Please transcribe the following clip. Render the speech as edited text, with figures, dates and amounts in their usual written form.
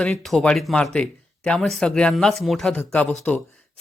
थोबाडीत मारते. त्यामुळे सगळ्यांनाच मोठा धक्का बसतो.